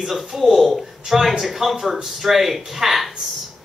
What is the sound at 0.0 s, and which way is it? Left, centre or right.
Speech, centre.